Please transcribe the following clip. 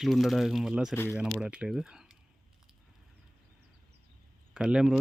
ఉండడం వల్ల సరిగ్గా కనబడట్లేదు. కళ్యాణ్ రోడ్.